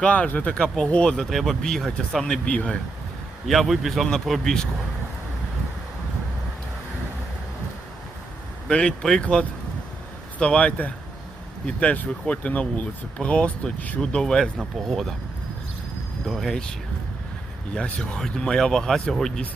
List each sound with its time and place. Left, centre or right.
0.0 s speech: centre
3.4 s speech: centre
8.7 s speech: centre
14.0 s speech: centre
16.2 s speech: centre
17.7 s speech: centre